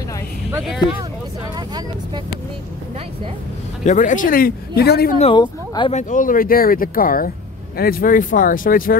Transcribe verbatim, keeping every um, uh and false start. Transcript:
Nice. But the town is unexpectedly nice, eh? Yeah, but actually, you don't even know. I went all the way there with the car, and it's very far, so it's very.